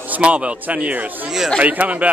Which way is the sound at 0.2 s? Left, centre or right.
Right.